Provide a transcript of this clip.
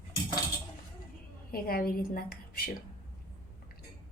એક આવી રીતના કાપશું.